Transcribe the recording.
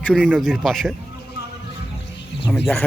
চুনি নদীর পাশে আমি দেখা।